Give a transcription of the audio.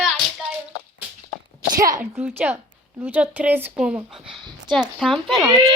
아닐까요? 자, loser 트랜스포머. 자, 다음 편.